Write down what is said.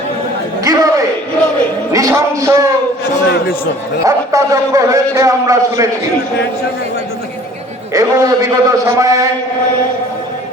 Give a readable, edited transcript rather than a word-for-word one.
কিভাবে নৃশংস হত্যাযজ্ঞ হয়েছে আমরা শুনেছি। এগুলো বিগত সময়ে।